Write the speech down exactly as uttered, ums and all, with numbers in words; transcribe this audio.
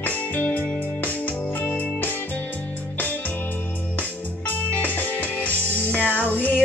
Now here.